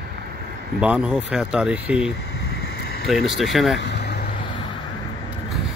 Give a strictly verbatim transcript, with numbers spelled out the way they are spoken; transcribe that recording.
बानहोफ है, तारीख़ी train station है।